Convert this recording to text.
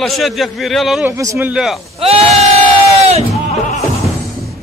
شد يا كبير، يلا روح بسم الله.